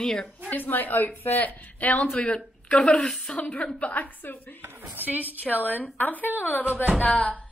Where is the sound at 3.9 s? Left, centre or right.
Left.